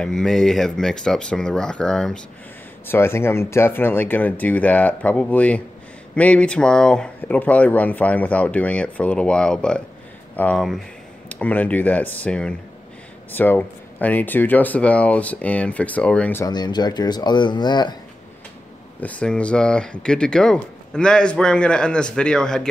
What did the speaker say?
I may have mixed up some of the rocker arms. So I think I'm definitely going to do that probably maybe tomorrow. It'll probably run fine without doing it for a little while, but I'm going to do that soon. So I need to adjust the valves and fix the O-rings on the injectors. Other than that, this thing's good to go. And that is where I'm going to end this video. Head